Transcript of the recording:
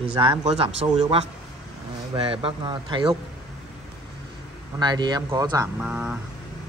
Thì giá em có giảm sâu cho bác. Về bác thay ốc. Con này thì em có giảm.